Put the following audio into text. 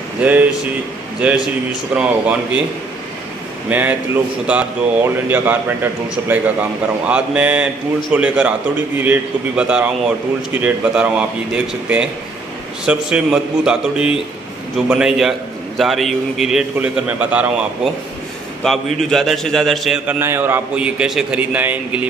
जय श्री विश्वकर्मा भगवान की। मैं त्रिलोक सुतार, जो all India carpenter tool supply का काम कर रहा हूँ। आज मैं टूल्स को लेकर हथौड़ी की रेट को भी बता रहा हूँ और टूल्स की रेट बता रहा हूँ। आप ये देख सकते हैं, सबसे मजबूत हथौड़ी जो बनाई जा रही है उनकी रेट को लेकर मैं बता रहा हूँ आपको। तो आप वीडियो ज़्यादा से ज़्यादा शेयर करना है और आपको ये कैसे ख़रीदना है इनके लिए।